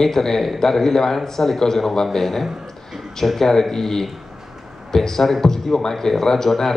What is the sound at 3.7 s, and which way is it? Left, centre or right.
Speech, centre.